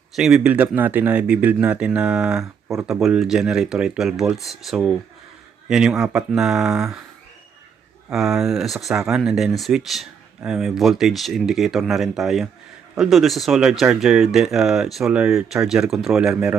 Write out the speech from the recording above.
So yung i-build up natin na i-build natin na portable generator ay 12 volts. So yan yung apat na saksakan and then switch. May voltage indicator na rin tayo. Although doon sa solar charger controller meron.